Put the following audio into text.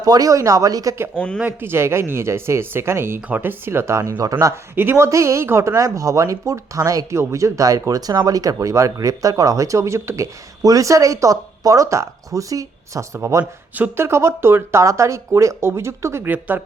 পরই ওই নাবালিকাকে অন্য একটি জায়গায় নিয়ে যায় সে। সেখানেই ঘটে শ্লীলতাহানির ঘটনা। ইতিমধ্যেই এই ঘটনায় ভবানীপুর থানায় একটি অভিযোগ দায়ের করেছে নাবালিকার পরিবার। গ্রেপ্তার করা হয়েছে অভিযুক্তকে। পুলিশের এই তৎপরতা খুশি স্বাস্থ্য ভবন। সূত্রের খবর, তাড়াতাড়ি করে অভিযুক্তকে গ্রেপ্তার।